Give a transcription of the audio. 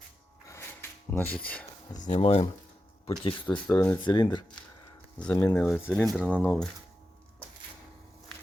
Значить, знімаємо потік з тої сторони циліндр. Замінили циліндр на новий.